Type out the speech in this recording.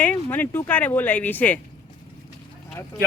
મને ટુકારે બોલાવી છે.